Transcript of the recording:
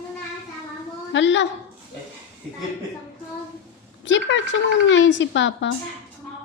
Hala. Si Park Sung-hoon nga yun si Papa.